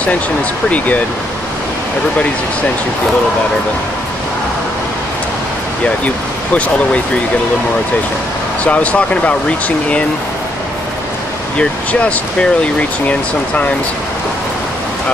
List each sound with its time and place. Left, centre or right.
0.7 s speech: left
6.0 s speech: centre
8.6 s speech: centre
11.5 s speech: centre